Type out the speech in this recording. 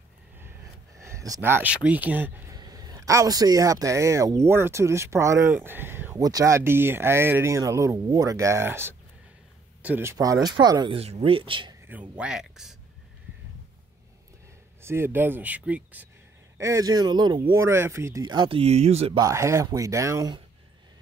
It's not streaking. I would say you have to add water to this product, which I did. I added in a little water, guys, to this product. This product is rich in wax. See, it doesn't streak. Add in a little water after you use it about halfway down.